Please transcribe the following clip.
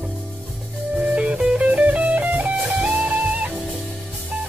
(no speech)